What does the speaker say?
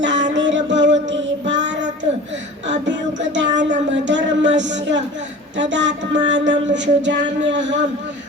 ગ્લાનિર્ભવતિ Bharat અભ્યુત્થાનમધર્મસ્ય તદાત્માનમ સૃજામ્યહમ.